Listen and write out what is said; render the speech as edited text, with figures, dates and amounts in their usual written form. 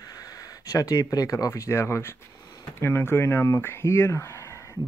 Satéprikker of iets dergelijks. En dan kun je namelijk hier.